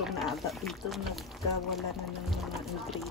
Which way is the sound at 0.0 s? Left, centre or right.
Centre.